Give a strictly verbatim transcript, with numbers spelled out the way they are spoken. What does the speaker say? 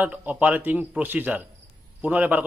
Operating procedure পুনৰ এবাৰ।